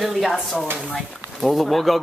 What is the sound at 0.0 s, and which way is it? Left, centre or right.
Speech, centre.